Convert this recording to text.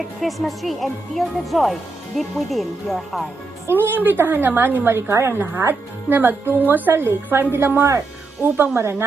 Christmas tree and feel the joy deep within your heart. Iniimbitahan naman ni Maricar ang lahat na magtungo sa Lake Farm de la Mar upang maranasan.